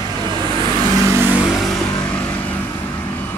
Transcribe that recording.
(no speech)